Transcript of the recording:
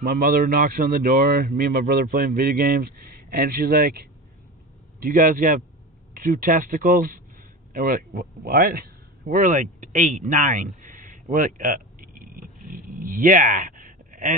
My mother knocks on the door, me and my brother playing video games, and she's like, do you guys have two testicles? And we're like, what? We're like 8, 9. We're like, yeah.